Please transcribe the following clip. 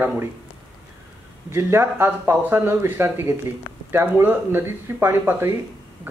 घडामोडी. जिल्ह्यात आज पावसानं विश्रांती घेतली, त्यामुळं नदीची पाणी पातळी.